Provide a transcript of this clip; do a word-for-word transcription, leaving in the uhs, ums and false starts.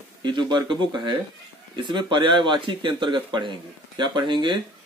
ये जो वर्कबुक है इसमें पर्यायवाची के अंतर्गत पढ़ेंगे। क्या पढ़ेंगे?